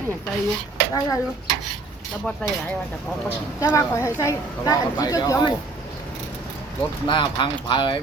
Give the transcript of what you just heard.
ใส่เนี่ย ได้ได้อยู่ แล้วบ่ใส่หลายว่าจะของบ่กิน แต่ว่าข่อยให้ใส่แต่อันสีเขียวๆมัน รถหน้าพังพาย